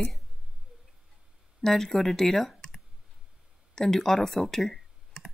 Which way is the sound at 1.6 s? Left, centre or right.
Centre.